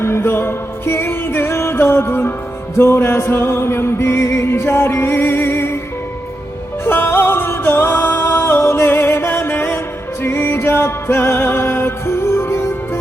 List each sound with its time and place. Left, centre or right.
0.0 s music: left
6.8 s music: left